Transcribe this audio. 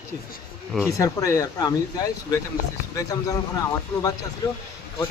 খিচার পরে এরপর আমি যাই সুরাইতাম গেছি। সুরাইতাম যাওয়ার পরে আমার কোনো বাচ্চা ছিল।